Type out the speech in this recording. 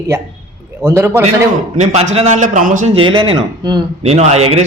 100 రూపాయలు వస్తలేవు. నేను పంచిన దాంట్లో ప్రమోషన్ చేయలే నేను. నేను ఆ ఎగరేసి.